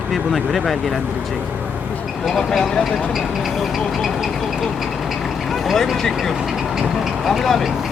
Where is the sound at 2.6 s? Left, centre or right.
Centre.